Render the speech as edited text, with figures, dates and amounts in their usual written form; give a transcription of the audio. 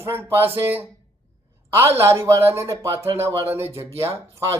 પાસે આ લારીવાળાને ને પાથરણાવાળાને જગ્યા ફાળવી.